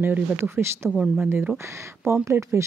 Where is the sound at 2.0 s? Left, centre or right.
Right.